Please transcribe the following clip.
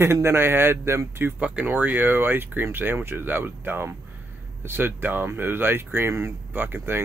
And then I had them two fucking Oreo ice cream sandwiches. That was dumb. It's so dumb. It was ice cream fucking thing.